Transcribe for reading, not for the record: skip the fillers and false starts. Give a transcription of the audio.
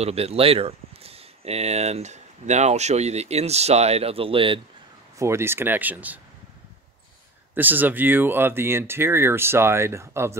Little bit later. And now I'll show you the inside of the lid for these connections. This is a view of the interior side of the